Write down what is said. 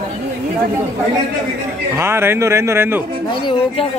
हाँ, रहने दो, रहने दो, रहने दो। नहीं, वो क्या?